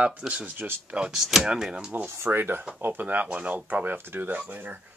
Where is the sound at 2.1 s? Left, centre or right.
Right.